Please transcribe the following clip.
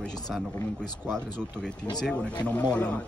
Ci stanno comunque squadre sotto che ti inseguono e che non mollano.